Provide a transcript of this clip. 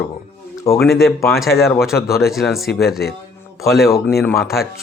অগ্নিদেব 5000 বছর ধরেছিলেন শিবের রেত, ফলে অগ্নির মাথার।